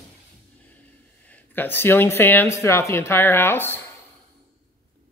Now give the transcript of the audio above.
Got ceiling fans throughout the entire house.